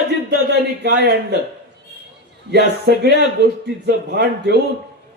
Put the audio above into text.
अजितदादांनी काय आणलं, या सगळ्या गोष्टीचं भान ठेवून.